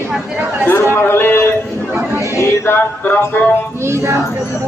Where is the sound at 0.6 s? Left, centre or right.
Left.